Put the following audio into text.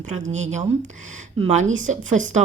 Pragnieniom, manifestować.